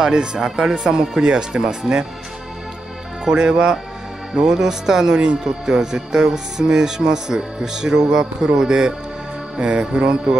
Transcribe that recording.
あれですね、明るさもクリアしてますね。これはロードスター乗りにとっては絶対おすすめします。後ろが黒で、フロントが